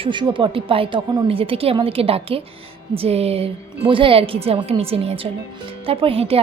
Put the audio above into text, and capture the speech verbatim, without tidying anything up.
শুশু বা পটি পায় তখন ও নিজে থেকেই আমাদেরকে ডাকে, যে বোঝায় আর কি যে আমাকে নিচে নিয়ে চলো। তারপর হেঁটে।